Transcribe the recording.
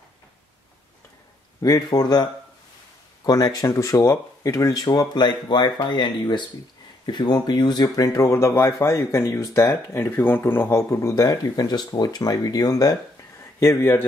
Wait for the connection to show up. It will show up like Wi-Fi and USB. If you want to use your printer over the Wi-Fi, you can use that, and if you want to know how to do that, you can just watch my video on that. Here we are.